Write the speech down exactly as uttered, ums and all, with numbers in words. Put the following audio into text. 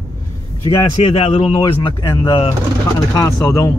If you guys hear that little noise in the, in the, in the console, don't